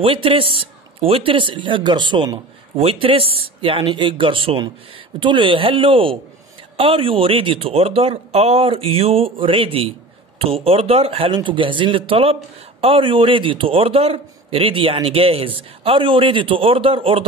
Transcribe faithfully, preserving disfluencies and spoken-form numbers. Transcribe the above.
Waitress، waitress اللي هي الجرسونه، waitress يعني الجرسونه. بتقول له: hello، are you ready to order؟ Are you ready to order؟ هل انتوا جاهزين للطلب؟ Are you ready to order؟ Ready يعني جاهز. Are you ready to order؟ Order.